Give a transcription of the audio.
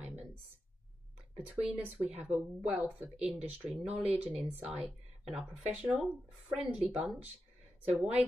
Between us, we have a wealth of industry knowledge and insight and are professional, friendly bunch. So why